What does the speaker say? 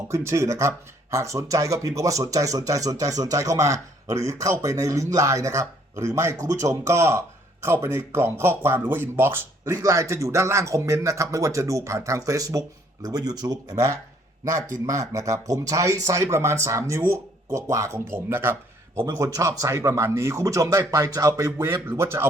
ขึ้นชื่อนะครับ หากสนใจก็พิมพ์คำว่าสนใจสนใจสนใจสนใจเข้ามา หรือเข้าไปในลิงก์ไลน์นะครับ หรือไม่คุณผู้ชมก็เข้าไปในกล่องข้อความหรือว่า inbox ลิงก์ไลน์จะอยู่ด้านล่างคอมเมนต์นะครับ ไม่ว่าจะดูผ่านทาง Facebook หรือว่า YouTube เห็นไหมน่ากินมากนะครับ ผมใช้ไซส์ประมาณ 3 นิ้วกว่าๆของผมนะครับ ผมเป็นคนชอบไซส์ประมาณนี้ คุณผู้ชมได้ไปจะเอาไปเวฟหรือว่าจะเอา